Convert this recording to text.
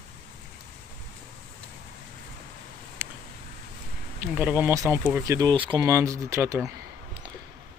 Agora eu vou mostrar um pouco aqui dos comandos do trator.